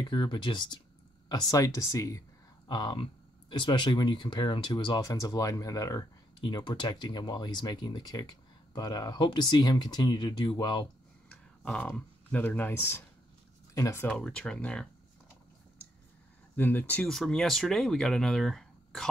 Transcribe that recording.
But just a sight to see, especially when you compare him to his offensive linemen that are, protecting him while he's making the kick. But hope to see him continue to do well. Another nice NFL return there. Then the two from yesterday, we got another